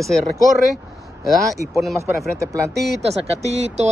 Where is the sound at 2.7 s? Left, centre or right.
Centre.